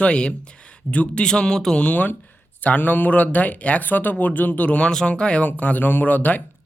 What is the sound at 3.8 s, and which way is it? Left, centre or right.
Speech, left.